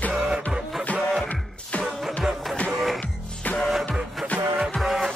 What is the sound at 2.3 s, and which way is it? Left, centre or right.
Music, centre.